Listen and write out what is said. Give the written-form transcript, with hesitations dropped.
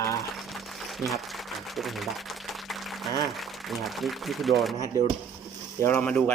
นี่ครับทุกคนเห็นปะ นี่ครับนี่คือโดรนนะฮะเดี๋ยวเรามาดูกัน